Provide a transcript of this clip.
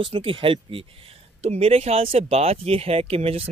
उसने उनकी हेल्प की। तो मेरे ख्याल से बात यह है कि मैं जो।